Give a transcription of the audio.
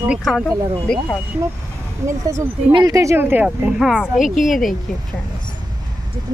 दिखा दो, दिखा दो। मिलते जुलते आते हैं। हाँ, एक ये देखिए फ्रेंड्स।